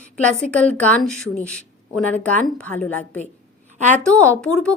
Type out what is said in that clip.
Classical গান শুনিস, ওনার গান ভালো লাগবে। এত অপূর্ব।